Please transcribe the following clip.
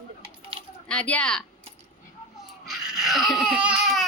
Adya.